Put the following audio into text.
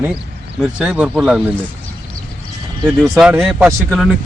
आणि मिरच्याही भरपूर लागलेले आहेत. हे दिवसाआड हे 500 किलो निघतं.